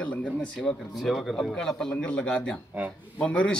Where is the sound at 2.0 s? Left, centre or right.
Centre.